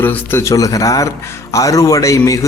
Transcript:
கிறிஸ்து சொல்கிறார், அறுவடை மிகு.